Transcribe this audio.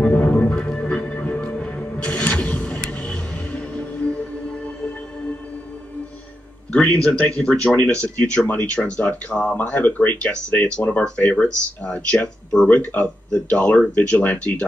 Greetings and thank you for joining us at FutureMoneyTrends.com. I have a great guest today. It's one of our favorites, Jeff Berwick of thedollarvigilante.